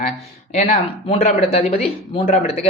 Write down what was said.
ஏன்னா மூன்றாம் இடத்த அதிபதி மூன்றாம் இடத்துக்கு.